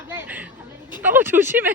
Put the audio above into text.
떡을 조심해.